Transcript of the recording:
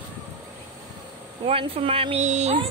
One for mommy.